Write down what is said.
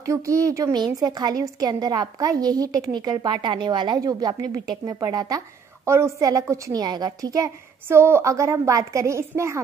क्योंकि जो मेंस है खाली उसके अंदर आपका यही टेक्निकल पार्ट आने वाला है जो भी आपने बीटेक में पढ़ा था, और उससे अलग कुछ नहीं आएगा, ठीक है। सो अगर हम बात करें इसमें।